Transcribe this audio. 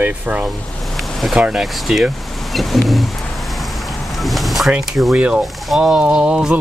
Away from the car next to you. Crank your wheel all the